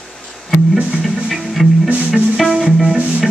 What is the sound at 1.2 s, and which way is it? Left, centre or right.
Music, centre.